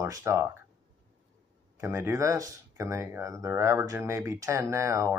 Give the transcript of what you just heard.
stock. Can they do this? Can they? They're averaging maybe 10 now.